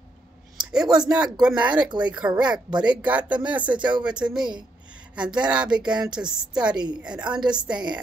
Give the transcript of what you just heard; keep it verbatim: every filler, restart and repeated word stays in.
It was not grammatically correct, but it got the message over to me. And then I began to study and understand.